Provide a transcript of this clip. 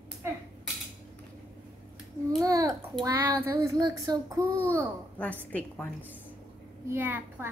Look, wow, those look so cool. Plastic ones. Yeah, plastic.